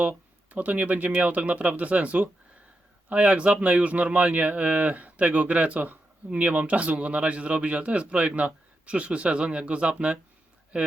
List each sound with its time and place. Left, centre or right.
0.0 s speech: right